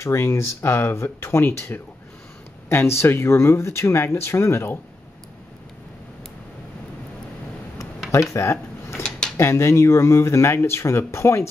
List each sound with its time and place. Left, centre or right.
0.0 s speech: left
8.1 s speech: left